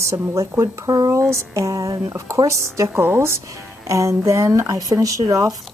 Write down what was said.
Some liquid pearls and of course stickles, and then I finished it off